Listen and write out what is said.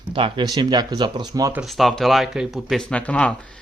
Так, я всім дякую за просмотр, ставте лайки і підписуйтесь на канал.